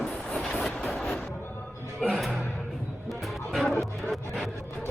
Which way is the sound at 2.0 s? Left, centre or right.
Centre.